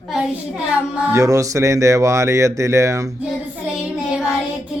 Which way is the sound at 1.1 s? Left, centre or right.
Right.